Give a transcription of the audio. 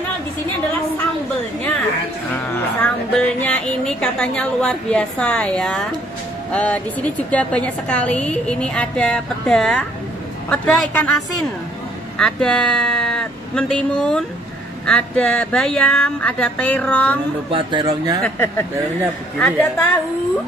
Di sini adalah sambelnya. Sambelnya ini katanya luar biasa ya. Di sini juga banyak sekali. Ini ada peda ikan asin, ada mentimun, ada bayam, ada terong. Jangan lupa terongnya, terongnya begini. Ada ya. Tahu.